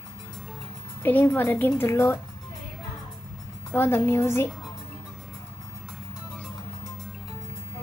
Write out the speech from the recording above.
Waiting for the game to load. All the music.